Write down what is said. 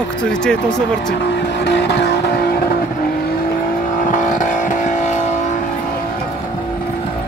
Малкото дете и то се върти.